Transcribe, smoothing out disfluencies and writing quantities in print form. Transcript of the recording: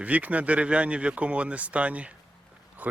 Вікна дерев'яні, в якому вони стані.